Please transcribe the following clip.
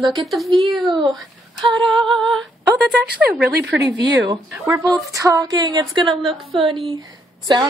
Look at the view. Ta-da! Oh, that's actually a really pretty view. We're both talking. It's gonna look funny. Sound.